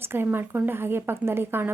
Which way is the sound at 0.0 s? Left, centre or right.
Right.